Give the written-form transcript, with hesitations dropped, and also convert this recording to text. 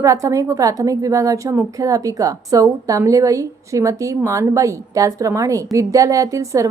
प्राथमिक व प्राथमिक विभागाच्या मुख्याध्यापिका सौ तामलेबाई, श्रीमती मानबाई, त्याचप्रमाणे विद्यालयातील सर्व.